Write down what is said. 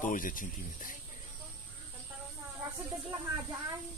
2 centimetri. Asadeg lang aja ay.